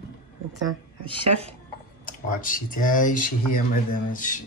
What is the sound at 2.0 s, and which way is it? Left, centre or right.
Speech, left.